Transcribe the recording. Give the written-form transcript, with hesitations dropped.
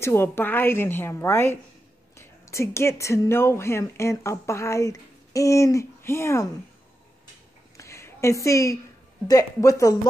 To abide in him, right? To get to know him and abide in him. And see that with the